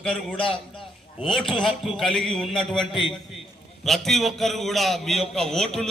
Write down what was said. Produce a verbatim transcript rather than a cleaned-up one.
ఒక్కరు కూడా ఓటు హక్కు కలిగి ఉన్నటువంటి ప్రతి ఒక్కరు కూడా మీ యొక్క ఓటును.